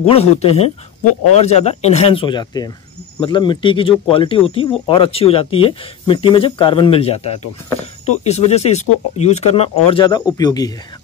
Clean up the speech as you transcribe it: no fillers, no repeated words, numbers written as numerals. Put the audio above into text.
गुण होते हैं वो और ज़्यादा इन्हेंस हो जाते हैं, मतलब मिट्टी की जो क्वालिटी होती है वो और अच्छी हो जाती है मिट्टी में जब कार्बन मिल जाता है तो इस वजह से इसको यूज करना और ज़्यादा उपयोगी है।